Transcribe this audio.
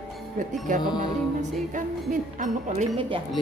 23,5 sih kan anu limit ya.